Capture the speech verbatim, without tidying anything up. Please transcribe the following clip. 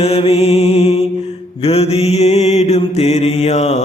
கதியேதும் தெரியா.